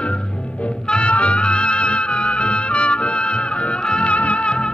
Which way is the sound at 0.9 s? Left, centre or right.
Left.